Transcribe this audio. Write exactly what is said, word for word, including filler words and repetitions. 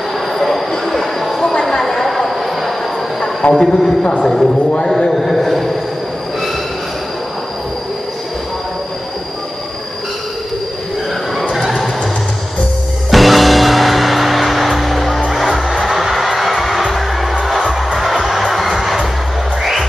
เสด็จพี่พวกมันมาแล้วออกไป เอาที่พึ่งที่ข้าใส่บนหูไว้เร็ว